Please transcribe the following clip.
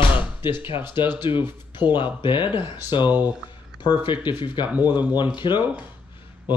This couch does do pull-out bed, so perfect if you've got more than one kiddo.